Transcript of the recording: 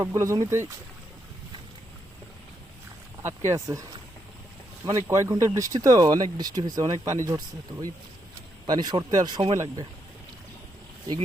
সবগুলো জমিতেই আটকে আছে। মানে কয়েক ঘন্টার বৃষ্টি তো, অনেক বৃষ্টি হয়েছে, অনেক পানি ঝরছে, তো ওই পানি সরতে আর সময় লাগবে। এগুলো।